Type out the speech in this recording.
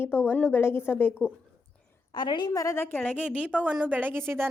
ದೀಪವನ್ನು ಬೆಳಗಿಸಬೇಕು. ಅರಳಿ ಮರದ ಕೆಳಗೆ ದೀಪವನ್ನು ಬೆಳಗಿಸಿದ.